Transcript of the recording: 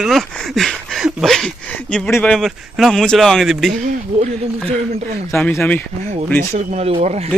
இப்படி பயம் என்ன மூச்செல்லாம் வாங்குது இப்படி. ஓடி வந்து முடிச்சவே. சாமி சாமி ப்ளீஸ். முன்னாடி ஓடுறேன்.